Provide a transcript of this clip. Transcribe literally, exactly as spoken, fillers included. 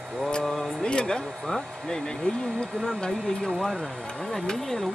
ஓம். நெய்யங்க? ஆ? நெய் நெய். நெய் ஊத்துனா அந்த ஐயர் எங்கே ஓடுறாரு? ஏங்க நெய் அதில்.